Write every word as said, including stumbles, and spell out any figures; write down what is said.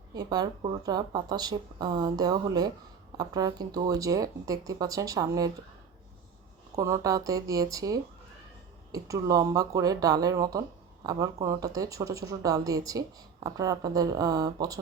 এবার পুরোটা পাতা শেপ দেওয়া হলে আপনারা কিন্তু ওই যে দেখতে পাচ্ছেন সামনের কোনোটাতে দিয়েছি একটু লম্বা করে ডালের মতন, আবার কোনোটাতে ছোট ছোট ডাল দিয়েছি। আপনারা আপনাদের পছন্দ।